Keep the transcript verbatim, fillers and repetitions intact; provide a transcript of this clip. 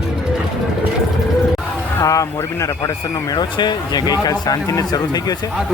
આ મોરબીના રફાળેશ્વરનો મેળો છે, જે ગઈકાલ શાંતિને શરૂ થઈ ગયો છે.